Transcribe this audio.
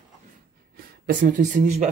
بس ما تنسونيش بقى.